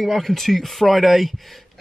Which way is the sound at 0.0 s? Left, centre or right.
Centre.